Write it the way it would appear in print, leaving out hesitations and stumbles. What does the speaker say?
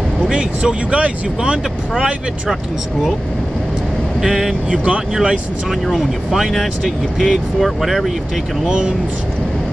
Okay, so you guys, you've gone to private trucking school and you've gotten your license on your own. You financed it, you paid for it, whatever, you've taken loans.